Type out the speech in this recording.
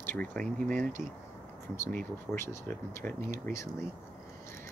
To reclaim humanity from some evil forces that have been threatening it recently.